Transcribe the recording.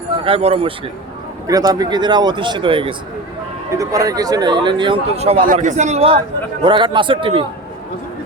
থাকাই বড় মুশকিল। ক্রেতা বিক্রেতারা অতিষ্ঠিত হয়ে গেছে, কিন্তু করার কিছু নেই, এগুলো নিয়ন্ত্রণ সব আল্লাহর কাছে। ঘোড়াঘাট মাসুদ টিভি।